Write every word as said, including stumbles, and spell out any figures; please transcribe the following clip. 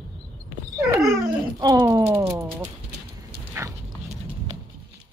Oh.